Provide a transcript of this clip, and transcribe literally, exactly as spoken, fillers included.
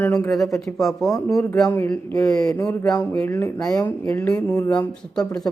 பண்ணணுங்கிறத பற்றி பார்ப்போம். நூறு கிராம் எள் நூறு கிராம் எள்ளு நயம் எள்ளு நூறு கிராம் சுத்தப்படுத்த.